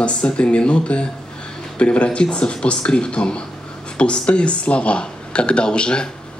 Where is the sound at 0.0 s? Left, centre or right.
Left.